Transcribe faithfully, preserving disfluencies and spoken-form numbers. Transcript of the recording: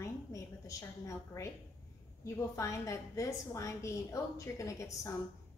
Made with the Chardonel grape. You will find that this wine being oaked, you're gonna get some